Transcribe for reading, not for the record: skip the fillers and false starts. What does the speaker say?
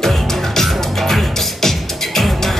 Waiting for the creeps to kill my.